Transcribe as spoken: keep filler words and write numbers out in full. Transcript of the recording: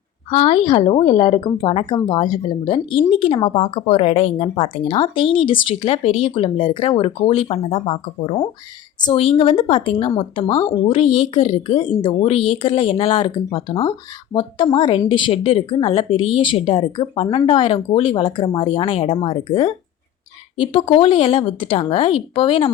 Hi, hello, எல்லாருக்கும் வணக்கம், வாழ்க வளமுடன். இன்றைக்கி நம்ம பார்க்க போகிற இடம் எங்கன்னு பார்த்தீங்கன்னா, தேனி டிஸ்ட்ரிக்டில் பெரியகுளமில் இருக்கிற ஒரு கோழி பண்ணை தான் பார்க்க போகிறோம். ஸோ இங்கே வந்து பார்த்திங்கன்னா மொத்தமாக ஒரு ஏக்கர் இருக்குது. இந்த ஒரு ஏக்கரில் என்னெல்லாம் இருக்குதுன்னு பார்த்தோன்னா, மொத்தமாக ரெண்டு ஷெட்டு இருக்குது. நல்ல பெரிய ஷெட்டாக இருக்குது. பன்னெண்டாயிரம் கோழி வளர்க்குற மாதிரியான இடமா இருக்குது. இப்போ கோழியெல்லாம் விற்றுட்டாங்க. இப்போவே நம்ம.